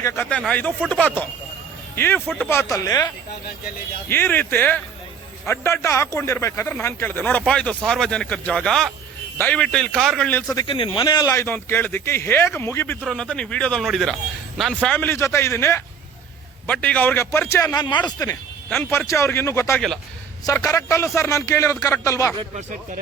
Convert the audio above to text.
ಕತೆನ ಇದು ಫುಟ್ಪಾತ್. ಈ ಫುಟ್ಪಾತ್ ಅಲ್ಲಿ ಈ ರೀತಿ ಅಡ್ಡಡ್ಡ ಹಾಕೊಂಡಿರ್ಬೇಕಾದ್ರೆ ನಾನು ಕೇಳಿದೆ, ನೋಡಪ್ಪ, ಇದು ಸಾರ್ವಜನಿಕರ ಜಾಗ, ದಯವಿಟ್ಟು ಇಲ್ಲಿ ಕಾರ್ಗಳು ನಿಲ್ಸೋದಕ್ಕೆ ನಿನ್ ಮನೆಯಲ್ಲ ಇದು ಅಂತ ಕೇಳಿದಕ್ಕೆ ಹೇಗೆ ಮುಗಿಬಿದ್ರು ಅನ್ನೋದು ನೀವು ವಿಡಿಯೋದಲ್ಲಿ ನೋಡಿದ್ದೀರಾ. ನಾನು ಫ್ಯಾಮಿಲಿ ಜೊತೆ ಇದ್ದೀನಿ, ಬಟ್ ಈಗ ಅವ್ರಿಗೆ ಪರಿಚಯ ನಾನು ಮಾಡಿಸ್ತೀನಿ. ನನ್ನ ಪರಿಚಯ ಅವ್ರಿಗೆ ಇನ್ನೂ ಗೊತ್ತಾಗಿಲ್ಲ. ಸರ್, ಕರೆಕ್ಟ್ ಅಲ್ಲ ಸರ್? ನಾನು ಕೇಳಿರೋದು ಕರೆಕ್ಟ್ ಅಲ್ವಾ?